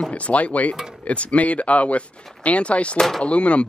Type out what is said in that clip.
It's lightweight. It's made with anti-slip aluminum.